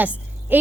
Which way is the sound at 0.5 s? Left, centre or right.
Right.